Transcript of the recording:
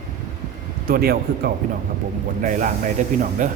ตัวเดียวคือเก่าพี่น้องครับผมบนได้ล่างได้เด้อพี่น้องเด้อ